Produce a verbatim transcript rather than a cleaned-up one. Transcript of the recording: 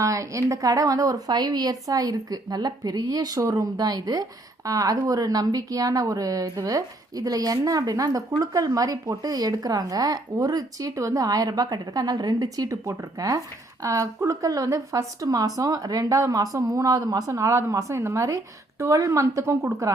இந்த கடை வந்து ஒரு ஃபைவ் இயர்ஸாக இருக்குது. நல்ல பெரிய ஷோரூம் தான் இது. அது ஒரு நம்பிக்கையான ஒரு இது. இதில் என்ன அப்படின்னா, இந்த குழுக்கள் மாதிரி போட்டு எடுக்கிறாங்க. ஒரு சீட்டு வந்து ஆயிரம் ரூபாய் கட்டியிருக்கேன். அதனால் ரெண்டு சீட்டு போட்டிருக்கேன். குழுக்கள் வந்து ஃபஸ்ட்டு மாதம், ரெண்டாவது மாதம், மூணாவது மாதம், நாலாவது மாதம், இந்த மாதிரி டுவெல் மந்த்துக்கும் கொடுக்குறாங்க.